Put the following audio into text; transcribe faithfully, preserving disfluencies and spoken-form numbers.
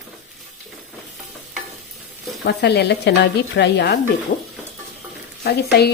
ಮಸಾಲೆ ಎಲ್ಲ ಚೆನ್ನಾಗಿ ಫ್ರೈ ಆಗಬೇಕು. ಹಾಗೆ ಸೈಡ್.